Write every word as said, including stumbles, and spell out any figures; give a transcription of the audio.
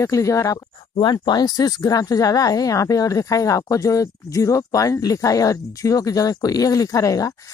देख लीजिए, अगर आप one point six gram से ज़्यादा है, यहाँ पे अगर दिखाएगा आपको जो जीरो पॉइंट लिखा है और जीरो की जगह कोई एक लिखा रहेगा।